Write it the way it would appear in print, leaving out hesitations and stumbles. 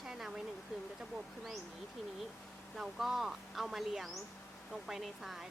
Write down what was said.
แช่น้ำไว้1คืนก็จะบวมขึ้นมาอย่างนี้ ทีนี้เราก็เอามาเรียงลงไปในทราย